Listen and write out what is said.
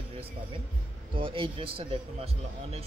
Dress পাবেন। তো এই ড্রেসটা দেখুন, আসলে অনেক।